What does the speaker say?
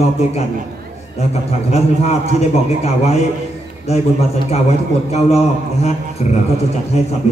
รอบด้วยกัน นะกับทางคณะท่านภาพที่ได้บอกได้กล่าวไว้ได้บนบานสันกล่าวไว้ทั้งหมด9รอบนะฮะก็จะจัดให้สับ